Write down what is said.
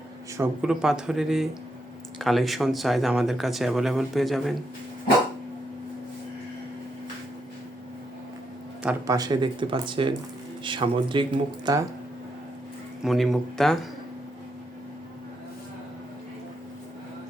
সবগুলো পাথরেরই collection size আমাদের কাছে অ্যাভেলেবল পেয়ে যাবেন। তার পাশে দেখতে পাচ্ছেন সামুদ্রিক মুক্তা, মণিমুক্তা।